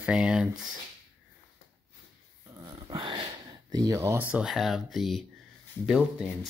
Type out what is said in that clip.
Fans. Then you also have the built-in.